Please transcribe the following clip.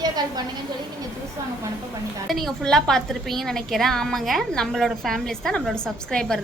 Video call பண்ணுங்கன்னு சொல்லி நீங்கள் ஜூஸ் வாங்க போனப்போ பண்ணி நீங்கள் ஃபுல்லாக பார்த்துருப்பீங்கன்னு நினைக்கிறேன். ஆமாங்க, நம்மளோட ஃபேமிலிஸ் தான், நம்மளோட சப்ஸ்கிரைபர்.